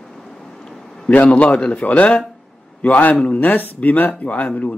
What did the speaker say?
لأن الله جل في علاه يعامل الناس بما يعاملون.